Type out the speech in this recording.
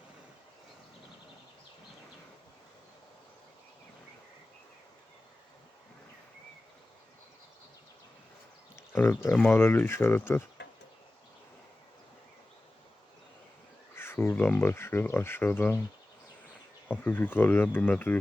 Evet, emareli işaretler. Şuradan başlıyor, aşağıdan hafif yukarıya, 1 metre.